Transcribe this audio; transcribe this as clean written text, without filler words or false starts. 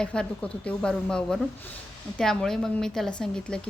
फार दुखत होते उभारून उभारून. त्यामुळे मग मी त्याला सांगितलं की.